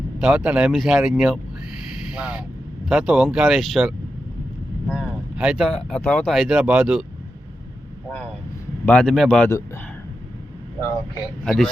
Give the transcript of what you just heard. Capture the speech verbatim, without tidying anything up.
తర్వాత నైమిశారణ్యం, తర్వాత ఓంకారేశ్వర్, హైదరా ఆ తర్వాత హైదరాబాదు, బాదుమే బాదు. ఓకే. అది.